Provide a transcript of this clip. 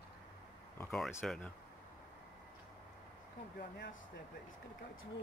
I can't really see it now. Can't be on the house there, but it's going to go towards.